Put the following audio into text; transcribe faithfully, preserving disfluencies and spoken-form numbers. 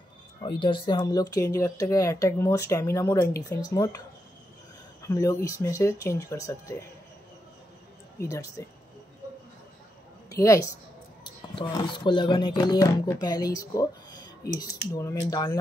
और इधर से हम लोग चेंज करते हैं attack mode, stamina mode and defence mode, हम लोग इसमें से चेंज कर सकते हैं इधर से, ठीक है इस। तो इसको लगाने के लिए हमको पहले इसको इस दोनों में डालना।